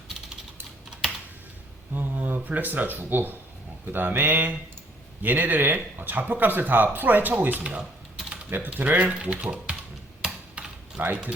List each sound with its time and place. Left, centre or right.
1.9 s speech: right
7.6 s speech: centre
8.4 s speech: right
10.2 s a sound: centre